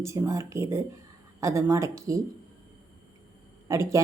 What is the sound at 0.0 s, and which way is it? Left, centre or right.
A woman's voice, centre.